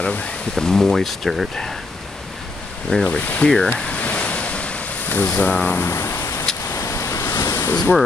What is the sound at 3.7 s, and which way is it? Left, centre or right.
Ocean, left.